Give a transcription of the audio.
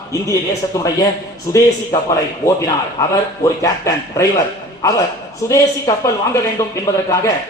இந்திய தேசத்தினுடைய சுதேசி கப்பலை ஓட்டினார். அவர் ஒரு கேப்டன், டிரைவர். அவர் சுதேசி கப்பல் வாங்க வேண்டும் என்பதற்காக